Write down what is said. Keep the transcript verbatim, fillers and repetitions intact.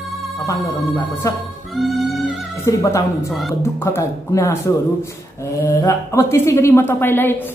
अपाङ्ग रहनु भएको छ। यसरी बताउनुहुन्छ उहाँको दुःखका गुनासोहरू। र अब त्यसै गरी म तपाईँलाई।